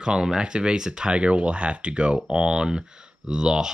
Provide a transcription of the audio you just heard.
Column activates, the tiger will have to go on the